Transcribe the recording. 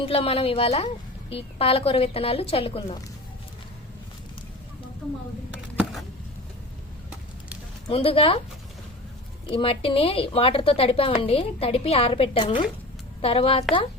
ఇంట్లో మనం ఇవాళ ఈ పాలకూర విత్తనాలు చల్లుకుందాం. ముందుగా ఈ మట్టిని వాటర్తో తడిపామండి. తడిపి ఆరబెట్టాము. తర్వాత